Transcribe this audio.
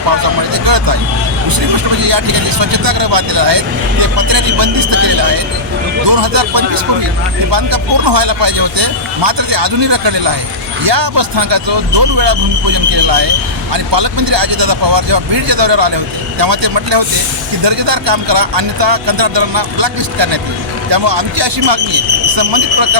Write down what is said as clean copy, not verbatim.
पावसामुळे ते गळत आहे. दुसरी गोष्ट म्हणजे या ठिकाणी स्वच्छतागृह बांधलेलं आहे, ते पत्र्यांनी बंदिस्त केलेलं आहे. 2025 पूर्वी ते बांधकाम पूर्ण व्हायला पाहिजे होते, मात्र ते अजूनही रखडलेलं आहे. या बसस्थानकाचं दोन वेळा भूमिपूजन केलेलं आहे आणि पालकमंत्री अजितदादा पवार जेव्हा बीडच्या दौऱ्यावर आले होते, तेव्हा ते म्हटले होते की दर्जेदार काम करा, अन्यथा कंत्राटदारांना ब्लॅकलिस्ट करण्यात येईल. त्यामुळे आमची अशी मागणी आहे, संबंधित प्रकार.